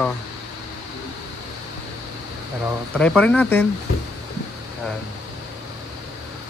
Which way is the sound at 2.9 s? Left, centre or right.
Centre.